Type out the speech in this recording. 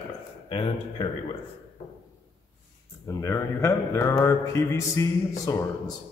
With and parry with. And there you have it. There are PVC swords.